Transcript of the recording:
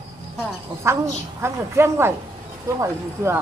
ค่ะ ฟังก็เขียนไว้ เขียนไว้ซื่อ